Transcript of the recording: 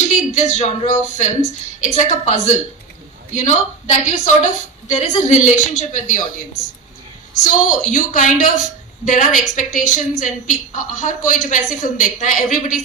This genre of films, it's like a puzzle, that you sort of, there is a relationship with the audience. So you kind of, there are expectations and हर कोई जब ऐसी film देखता है, everybody.